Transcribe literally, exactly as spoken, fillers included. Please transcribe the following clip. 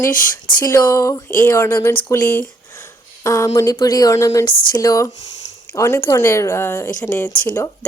জিনিস ছিল এই অর্নামেন্টসগুলি, মণিপুরি অর্নামেন্টস ছিল, অনেক ধরনের এখানে ছিল।